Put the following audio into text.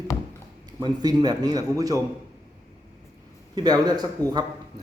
มันฟินแบบนี้แหละคุณผู้ชม พี่แบลเลือกสักภูครับ